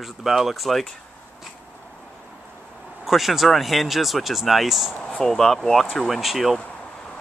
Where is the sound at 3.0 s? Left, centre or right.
Centre.